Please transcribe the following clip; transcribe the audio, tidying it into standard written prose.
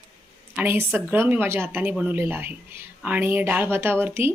आणि हे सगळं मी माझ्या हाताने बनवलेलं आहे. आणि डाळ भातावरती.